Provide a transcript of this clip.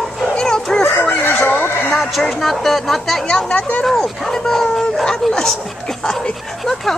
You know, 3 or 4 years old. Not sure he's not that young, not that old. Kind of a adolescent guy. Look how